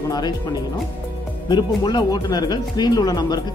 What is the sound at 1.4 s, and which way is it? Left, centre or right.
Speech, centre.